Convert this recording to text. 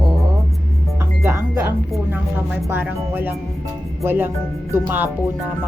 Oh, ang gaang-gaang po ng kamay, parang walang dumapo na.